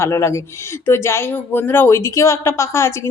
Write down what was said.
ভালো লাগে। তো যাই হোক বন্ধুরা, ওইদিকেও একটা পাখা আছে।